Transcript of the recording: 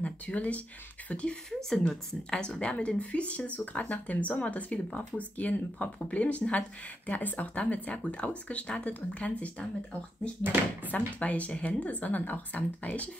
Natürlich für die Füße nutzen. Also wer mit den Füßchen so gerade nach dem Sommer, dass viele barfuß gehen, ein paar Problemchen hat, der ist auch damit sehr gut ausgestattet und kann sich damit auch nicht nur samtweiche Hände, sondern auch samtweiche